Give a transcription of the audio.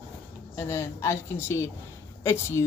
And then, as you can see, it's